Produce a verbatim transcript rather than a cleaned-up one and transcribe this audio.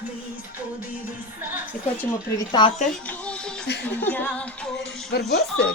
І хочемо привітати. Барбосик.